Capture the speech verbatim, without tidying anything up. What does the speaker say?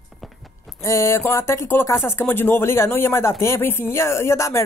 É, até que colocasse as camas de novo ali, galera, não ia mais dar tempo, enfim, ia, ia dar merda.